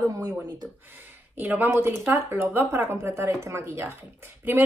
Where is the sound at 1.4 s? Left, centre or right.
Right.